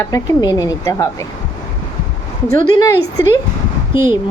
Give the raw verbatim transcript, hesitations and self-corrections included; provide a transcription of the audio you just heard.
আপনাকে মেনে নিতে হবে। যদি না স্ত্রী কি।